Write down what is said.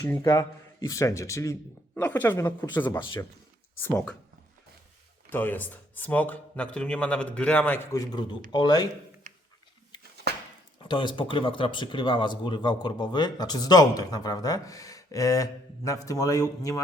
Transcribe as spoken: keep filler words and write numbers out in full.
Silnika i wszędzie, czyli no chociażby, no kurczę, zobaczcie, smok. To jest smok, na którym nie ma nawet grama jakiegoś brudu. Olej. To jest pokrywa, która przykrywała z góry wał korbowy, znaczy z dołu tak naprawdę. E, Na, w tym oleju nie ma.